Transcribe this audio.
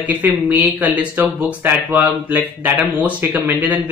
If we make a list of books that are most recommended, then